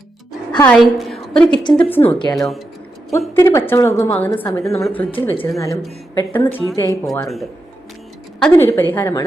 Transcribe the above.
Hi, ഒരു kitchen tips നോക്കിയാലോ? ഒത്തിരി പച്ചമുളക് വാങ്ങുന്ന സമയത്ത് നമ്മൾ ഫ്രിഡ്ജിൽ വെച്ചിരുന്നാലും പെട്ടെന്ന് ചീത്തയായി പോവാറുണ്ട്. അതിനൊരു പരിഹാരമാണ്.